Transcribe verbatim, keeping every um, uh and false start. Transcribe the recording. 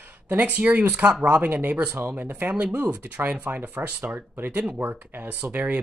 The next year, he was caught robbing a neighbor's home, and the family moved to try and find a fresh start, but it didn't work as Silveria